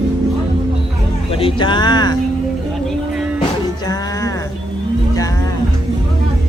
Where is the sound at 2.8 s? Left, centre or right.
Centre.